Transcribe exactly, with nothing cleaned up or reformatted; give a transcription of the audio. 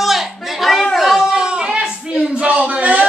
it. They Gas fumes all day.